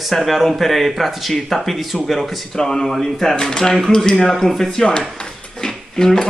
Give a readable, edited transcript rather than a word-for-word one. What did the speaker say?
Serve a rompere i pratici tappi di sughero che si trovano all'interno, già inclusi nella confezione.